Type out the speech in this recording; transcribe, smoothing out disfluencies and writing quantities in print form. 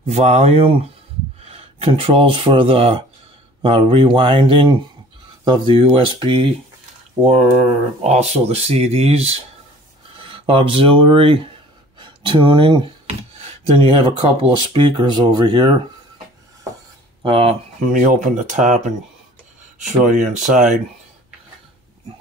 Volume controls for the rewinding of the USB or also the CDs. Auxiliary tuning. Then you have a couple of speakers over here. Let me open the top and show you inside.